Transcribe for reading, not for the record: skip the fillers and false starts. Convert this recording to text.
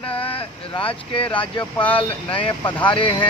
राज्य के राज्यपाल नए पधारे हैं।